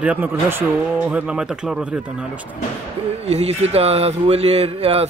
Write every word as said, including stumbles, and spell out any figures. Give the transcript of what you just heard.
Jafna okkur þessu og, og hérna, mæta klár á þriðjudaginn, það er ljóst. Ég þykist vita að þú viljir, ja,